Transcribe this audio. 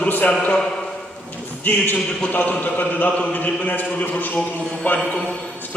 Андрусенка з діючим депутатом та кандидатом від Ріпинецького виборчого округу Попадюком з